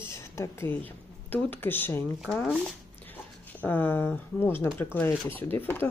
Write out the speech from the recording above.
Такий. Тут кишенька. Можна приклеїти сюди фотографію.